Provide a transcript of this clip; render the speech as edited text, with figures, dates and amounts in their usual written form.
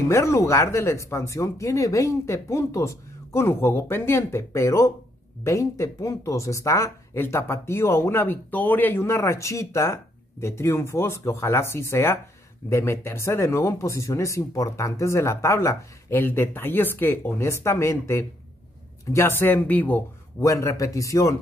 Primer lugar de la expansión tiene 20 puntos con un juego pendiente, pero 20 puntos. Está el Tapatío a una victoria y una rachita de triunfos, que ojalá sí sea, de meterse de nuevo en posiciones importantes de la tabla. El detalle es que, honestamente, ya sea en vivo o en repetición.